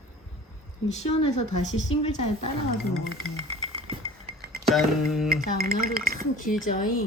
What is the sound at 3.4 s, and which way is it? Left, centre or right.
Music, centre.